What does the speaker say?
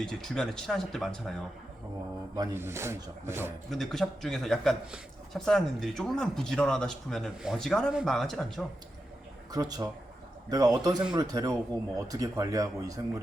이제 주변에 친한 샵들 많잖아요. 많이 있는 편이죠. 그렇죠. 네. 근데 그 샵 중에서 약간 샵 사장님들이 조금만 부지런하다 싶으면은 어지간하면 망하진 않죠. 그렇죠. 내가 어떤 생물을 데려오고 뭐 어떻게 관리하고 이 생물이.